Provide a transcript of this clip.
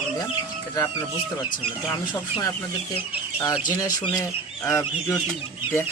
এটা আপনারা বুঝতে পারছেন না। তো আমি সবসময় আপনাদেরকে জেনে শুনে ভিডিওটি।